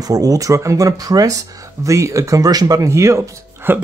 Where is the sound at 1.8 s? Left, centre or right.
Right.